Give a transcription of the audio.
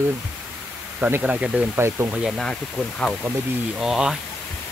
ตอนนี้กำลังจะเดินไปตรงพญานาคทุกคนเข่าก็ไม่ดีอ๋อ